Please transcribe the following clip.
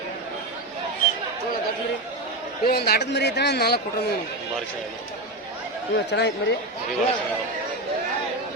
ದೊಡ್ಡ ಮರಿ ಇದು. ಒಂದು ಆಟದ ಮರಿ ಐತೆ, ನಾಲ್ಕು ಕೊಟ್ರ. ಭಾರಿ ಚೆನ್ನಾಗಿದೆ. ಹ್ಞೂ, ಚೆನ್ನಾಗೈತೆ ಮರಿ. ಮರಿ ಭಾಳ ಚೆನ್ನಾಗಿದೆ.